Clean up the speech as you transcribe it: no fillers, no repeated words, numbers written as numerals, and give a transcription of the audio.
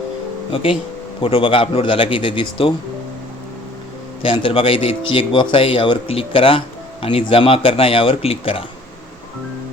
Okay, photo बघा upload झाला की इथे दिसतो. त्यानंतर बघा, इथे चेक बॉक्स आहे, यावर क्लिक करा आणि जमा करना यावर क्लिक करा.